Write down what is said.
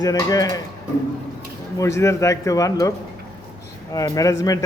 যেনেকে মসজিদের দায়িত্ববান লোক, ম্যানেজমেন্ট।